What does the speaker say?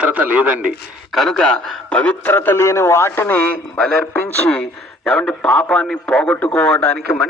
పవిత్రత లేదండి. కనుక పవిత్రత లేని వాటిని బలర్పించి ఏమంటే పాపాన్ని పోగొట్టుకోవడానికి.